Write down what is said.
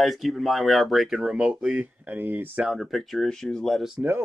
Guys, keep in mind we are breaking remotely. Any sound or picture issues, let us know.